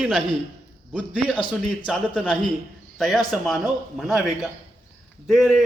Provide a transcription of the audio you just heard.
नाही, बुद्धी असुनी चालत नाही, तयास मानव म्हणावे का? दे रे.